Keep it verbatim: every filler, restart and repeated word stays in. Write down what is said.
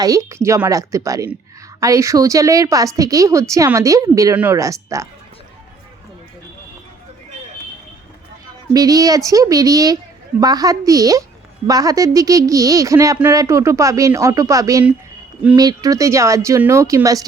Bike জমা রাখতে পারেন। আর এই শৌচালয়ের পাশ থেকেই হচ্ছে আমাদের বেরোনোর রাস্তা। বেরিয়ে গেছি, বেরিয়ে বাহাত দিয়ে বাহাতের দিকে গিয়ে এখানে আপনারা টোটো পাবেন, অটো পাবেন মেট্রোতে যাওয়ার জন্য কিংবা।